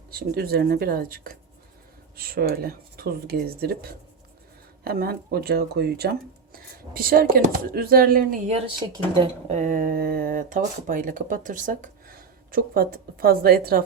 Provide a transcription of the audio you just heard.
Şimdi üzerine birazcık şöyle tuz gezdirip hemen ocağa koyacağım. Pişerken üzerlerini yarı şekilde tava kapağıyla kapatırsak çok fazla etraf.